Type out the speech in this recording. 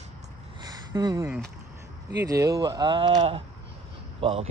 You do, well,